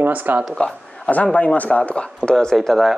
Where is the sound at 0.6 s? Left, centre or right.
Centre.